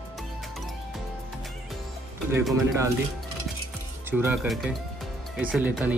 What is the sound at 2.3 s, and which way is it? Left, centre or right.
Speech, centre.